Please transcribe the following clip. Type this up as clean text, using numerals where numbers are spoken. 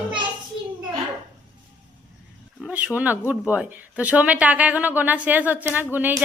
আমার সোনা, good boy. তো সোমের টাকা এখনো গোনা শেষ হচ্ছে না, গুনেই।